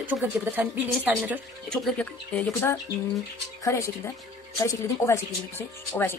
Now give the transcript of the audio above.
Çok garip yapıda. Bildiğiniz Terminator. Çok garip yapıda kare şekilde. Kare şekilde dediğim oval şekilde gibi bir şey. Oval şekilde.